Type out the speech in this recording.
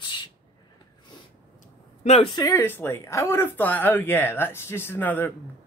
No, seriously, I would have thought, oh yeah, that's just another